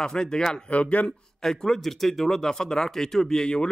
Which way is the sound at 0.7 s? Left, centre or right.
Left.